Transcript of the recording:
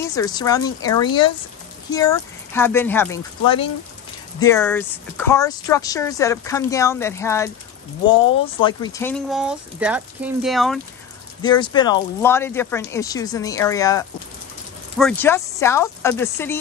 Or surrounding areas here have been having flooding. There's car structures that have come down that had walls, like retaining walls, that came down. There's been a lot of different issues in the area. We're just south of the city.